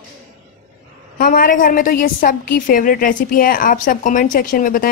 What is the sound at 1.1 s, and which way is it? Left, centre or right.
A woman's voice, left.